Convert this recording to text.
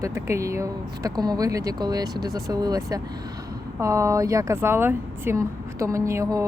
Такий в такому вигляді, коли я сюди заселилася. Я казала цим, хто мені його.